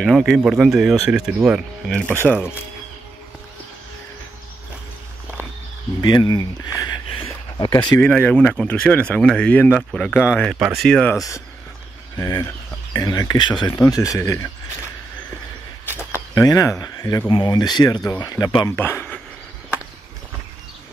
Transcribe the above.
¿No? Qué importante debió ser este lugar en el pasado. Bien, acá si bien hay algunas construcciones, algunas viviendas por acá esparcidas, en aquellos entonces no había nada, era como un desierto, la pampa.